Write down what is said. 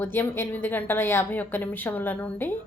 ఉదయం 8:51 నుండి.